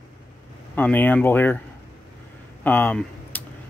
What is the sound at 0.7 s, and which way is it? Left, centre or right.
Speech, centre.